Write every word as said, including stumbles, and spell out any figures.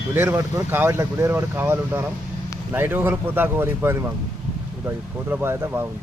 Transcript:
గులేరు పట్టుకుని కావట్లే, గులేరు పట్టుకు కావాలి ఉంటాను. నైట్ ఒకరు పొద్దాక ఒకరు ఇబ్బంది మాకు. కోతుల బాధ అయితే బాగుంది.